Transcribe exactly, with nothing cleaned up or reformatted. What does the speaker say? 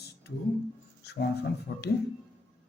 two সমান সমান forty.